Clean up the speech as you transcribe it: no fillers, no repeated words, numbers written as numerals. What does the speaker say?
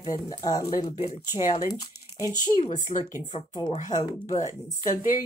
A little bit of challenge, and she was looking for 4-hole buttons. So there